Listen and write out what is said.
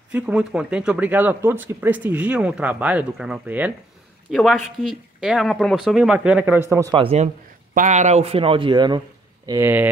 Fico muito contente, obrigado a todos que prestigiam o trabalho do canal PL. E eu acho que é uma promoção bem bacana que nós estamos fazendo para o final de ano.